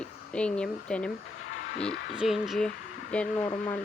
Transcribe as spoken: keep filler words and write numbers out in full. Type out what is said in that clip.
Rengim, tenim. Bir zenci, bir de normal.